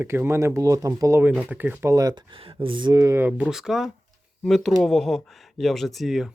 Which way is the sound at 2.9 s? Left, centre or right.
Right.